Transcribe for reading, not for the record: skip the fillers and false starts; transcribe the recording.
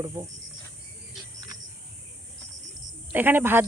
করব। এখানে ভাত।